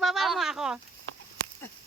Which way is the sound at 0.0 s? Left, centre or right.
Centre.